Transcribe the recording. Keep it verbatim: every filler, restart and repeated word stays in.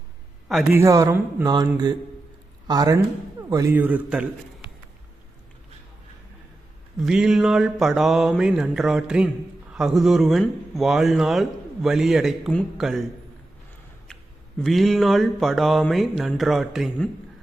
அதிகாரம் நான்கு. அறன் வலியுறுத்தல். வீழ்நாள் படாமை நன்றாற்றின் அஃதொருவன் வாழ்நாள் வலியடைக்கும் கல். வீழ்நாள் படாமை நன்றாற்றின்.